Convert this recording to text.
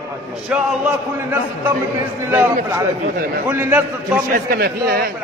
ان شاء الله كل الناس تطمن بإذن الله رب العالمين، كل الناس تطمن. مش اذكى ما فينا يعني.